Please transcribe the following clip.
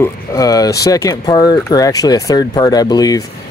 A second part, or actually a third part, I believe.